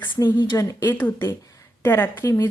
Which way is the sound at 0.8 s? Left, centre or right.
Left.